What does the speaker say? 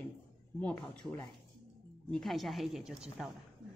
墨跑出来，你看一下黑点就知道了。